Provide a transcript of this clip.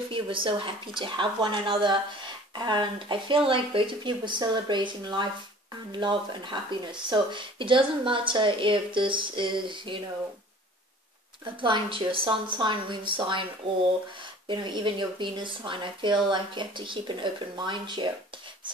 Of you were so happy to have one another, and I feel like both of you were celebrating life and love and happiness. So it doesn't matter if this is, you know, applying to your sun sign, moon sign, or, you know, even your Venus sign. I feel like you have to keep an open mind here.